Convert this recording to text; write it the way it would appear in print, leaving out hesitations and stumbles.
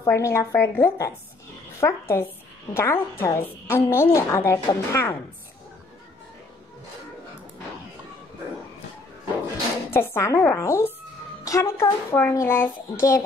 Formula for glucose, fructose, galactose, and many other compounds. To summarize, chemical formulas give